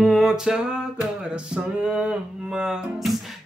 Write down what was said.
Agora são mas.